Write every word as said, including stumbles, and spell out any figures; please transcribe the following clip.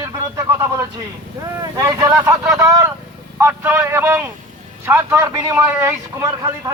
বিরুদ্ধে কথা বলেছি। এই জেলা ছাত্র দল অর্থ এবং স্বার্থের বিনিময়ে এই কুমারখালী।